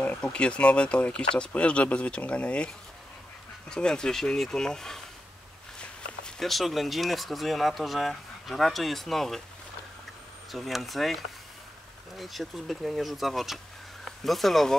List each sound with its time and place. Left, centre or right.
0.0 s speech: centre
6.2 s speech: centre
10.5 s speech: centre